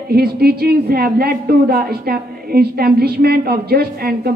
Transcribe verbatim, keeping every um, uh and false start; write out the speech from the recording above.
His teachings have led to the establishment of just and